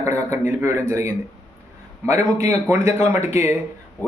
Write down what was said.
అక్కడికక్కడ నిలిపివేయడం జరిగింది. మరి ముఖ్యంగా కొన్ని దిక్కల మట్టికి.